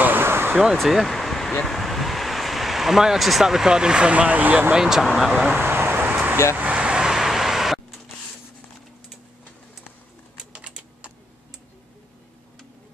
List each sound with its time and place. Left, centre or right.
0.0 s a sound: right
0.7 s a sound: centre
1.7 s speech: centre; by 4.7 s right
4.7 s speech: centre
5.6 s vehicle: right
6.7 s vehicle: centre
10.5 s typing: right